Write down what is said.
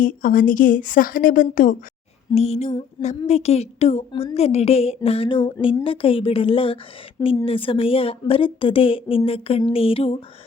ಅವನಿಗೆ ಸಹನೆ ಬಂತು. ನೀನು ನಂಬಿಕೆ ಇಟ್ಟು ಮುಂದೆ ನಡೆ, ನಾನು ನಿನ್ನ ಕೈ ಬಿಡಲ್ಲ. ನಿನ್ನ ಸಮಯ ಬರುತ್ತದೆ, ನಿನ್ನ ಕಣ್ಣೀರು.